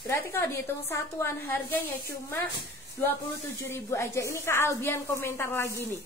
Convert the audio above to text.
Berarti kalau dihitung satuan harganya cuma 27.000 aja. Ini Kak Albian komentar lagi nih.